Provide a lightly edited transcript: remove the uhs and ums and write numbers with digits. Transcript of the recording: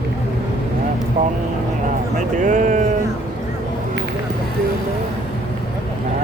นะปอง ไม่ถึง